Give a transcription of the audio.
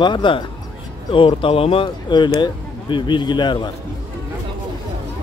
Var da ortalama öyle bilgiler var.